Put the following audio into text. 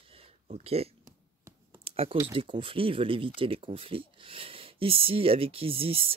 Ok. À cause des conflits, ils veulent éviter les conflits. Ici, avec Isis,